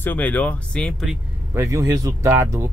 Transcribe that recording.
Seu melhor, sempre vai vir um resultado.